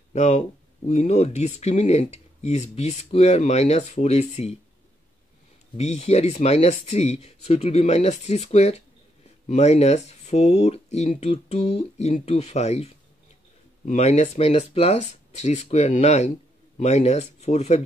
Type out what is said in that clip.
Now we know discriminant is b square minus 4ac. B here is minus 3, so it will be minus 3 square minus 4 into 2 into 5 minus minus plus 3 square 9 minus 4 5.